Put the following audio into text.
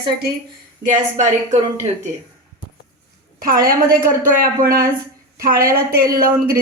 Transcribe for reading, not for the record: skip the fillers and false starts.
साठी गॅस बारीक करून ठेवते. थाळ्यामध्ये करतोय आपण आज. थाळ्याला तेल लावून.